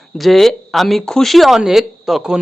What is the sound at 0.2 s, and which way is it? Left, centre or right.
Speech, centre.